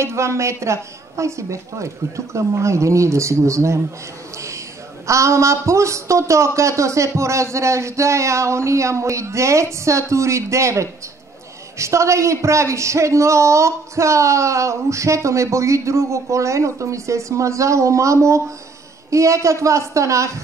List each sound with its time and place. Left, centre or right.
0.0 s speech: right
5.0 s speech: right